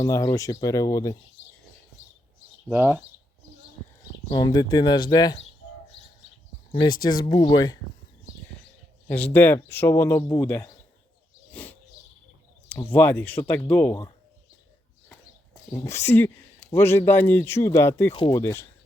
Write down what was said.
На гроші переводить. Да? Вон дитина жде вместе з Бубою. Жде, що воно буде. Вадік, що так довго? Всі в ожидании чуда, а ти ходиш.